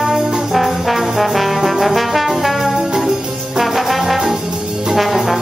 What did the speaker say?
(no speech)